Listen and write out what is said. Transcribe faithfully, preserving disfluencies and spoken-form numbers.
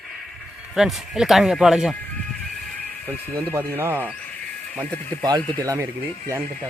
Friends, இல்லை காமிங்க Balaji. Friends, இது வந்து பார்த்தீங்கன்னா மஞ்சள் தட்டு, பால் தட்டு எல்லாமே இருக்குது. தேன் தட்டு.